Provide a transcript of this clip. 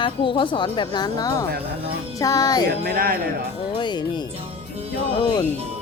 ครูเขาสอนแบบนั้นเนาะ แบบนั้นเนาะ ใช่ เปลี่ยนไม่ได้เลยเหรอ โอ้ยนี่โอ้น